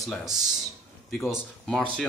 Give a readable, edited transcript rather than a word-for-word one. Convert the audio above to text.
Less, because Martian.